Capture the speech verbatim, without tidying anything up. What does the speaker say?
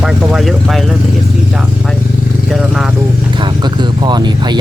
ไปก็ว่าเยอะไปแล้วแต่ FC จะไปพิจารณาดู ครับก็คือพ่อนี่พย